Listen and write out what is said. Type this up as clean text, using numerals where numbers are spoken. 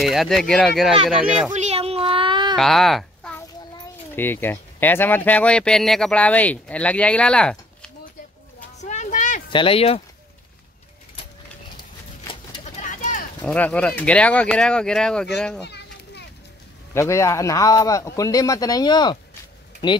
अरे गिरा गिरा गिरा गिरा। कहा ठीक है, ऐसा मत फेंको, ये पहनने कपड़ा भाई लग जाएगी लाला। चलियो और गिरेगा गिरेगा गिरेगा गिरेगा। देखो यार नहाओ अब, कुंडी मत नहीं हो।